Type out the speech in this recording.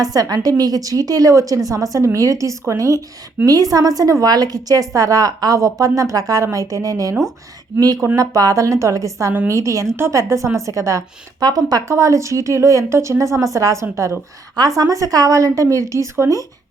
అంటే మీకు చీటీలో వచ్చిన సమస్యను మీరు తీసుకొని మీ సమస్యను వాళ్ళకి ఇచ్చేస్తారా? ఆ ఒప్పందం ప్రకారం అయితేనే నేను మీకున్న బాధల్ని తొలగిస్తాను. మీది ఎంతో పెద్ద సమస్య కదా, పాపం పక్క వాళ్ళు చీటీలో ఎంతో చిన్న సమస్య రాసుంటారు. ఆ సమస్య కావాలంటే మీరు తీసుకొని.